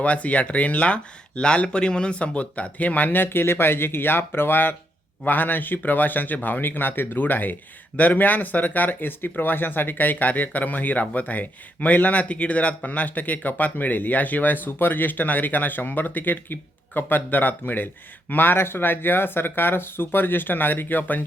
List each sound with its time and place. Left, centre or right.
0.0 s speech: left